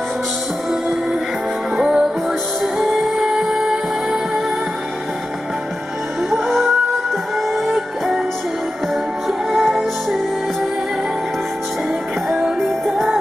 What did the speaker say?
是或不是？我对感情很偏执，只靠你的。